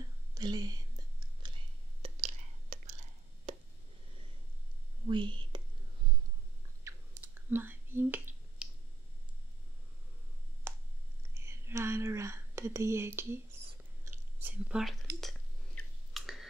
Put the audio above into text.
Blend, blend, blend, blend with my finger right around the edges. It's important.